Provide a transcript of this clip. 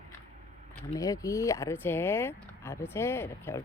다음에 여기 아르제 이렇게.